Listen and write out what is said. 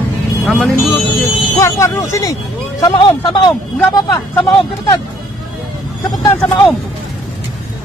Amanin dulu tuh dia. Keluar, keluar dulu sini. Sama Om, sama Om. Nggak apa-apa, sama Om, cepetan. Cepetan sama Om.